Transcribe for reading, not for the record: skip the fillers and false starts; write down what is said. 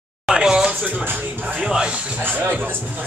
Vielleicht.